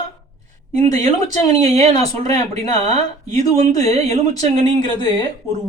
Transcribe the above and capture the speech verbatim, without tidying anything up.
இந்த எலுமிச்சங்கனியை ஏன் நான் சொல்கிறேன் அப்படின்னா, இது வந்து எலுமிச்சங்கனிங்கிறது ஒரு.